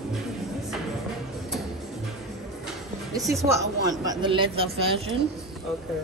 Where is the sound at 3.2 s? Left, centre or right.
Centre.